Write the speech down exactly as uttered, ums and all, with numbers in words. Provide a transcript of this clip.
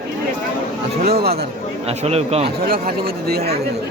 আসলেও বাজার কম। আসলেও কম। আসলেও খাসি প্রতি দুই হাজার।